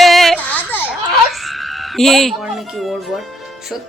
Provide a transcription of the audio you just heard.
বর নাকি ওর বর। সত্যি।